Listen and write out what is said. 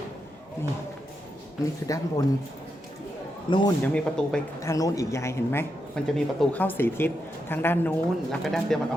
นี่ นี่คือด้านบน นู่นยังมีประตูไปทางนู้นอีกยายเห็นไหม มันจะมีประตูเข้าสี่ทิศทางด้านนู้น แล้วก็ด้านตะวันออก